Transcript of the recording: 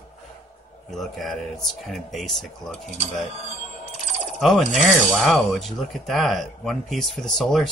You look at it, it's kind of basic looking, but... Oh, and there, wow, would you look at that? One piece for the solar